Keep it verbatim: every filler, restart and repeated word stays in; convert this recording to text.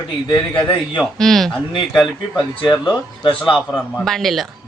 దేనికదే ఇయ్యం. అన్ని కలిపి పది చీరలు స్పెషల్ ఆఫర్ అన్నమాట. బండిల్.